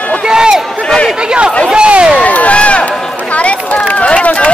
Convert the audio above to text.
오케이! 끝까지 당겨! 오케이! 잘했어. 잘했어.